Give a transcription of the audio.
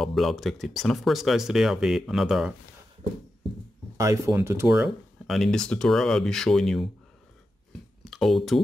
Blog Tech Tips. And of course guys, today I have another iPhone tutorial, and in this tutorial I'll be showing you how to.